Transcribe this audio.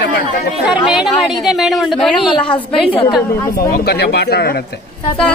Sir, madam అడిగితే madam వండుకొని husband. ఒక్కతే మాట్లాడండి.